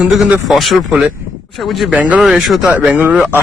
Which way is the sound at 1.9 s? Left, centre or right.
Centre.